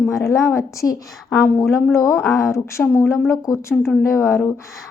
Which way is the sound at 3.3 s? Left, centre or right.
Left.